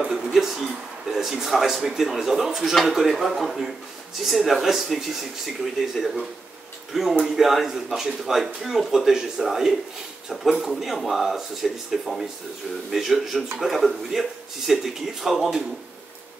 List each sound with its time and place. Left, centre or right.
0.1 s speech: centre